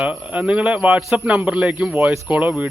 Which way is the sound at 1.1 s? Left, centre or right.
Centre.